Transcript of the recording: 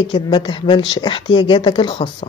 لكن ما تهملش احتياجاتك الخاصة.